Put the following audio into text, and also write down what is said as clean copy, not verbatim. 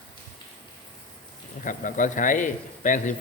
นะครับแล้วก็ใช้แปรงสี